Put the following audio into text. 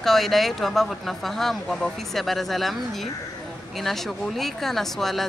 Kawaida yetu ambavyo tunafahamu kwamba ofisi ya Baraza la Mji inashughulika na suala.